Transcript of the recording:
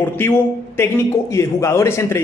Deportivo, técnico y de jugadores entre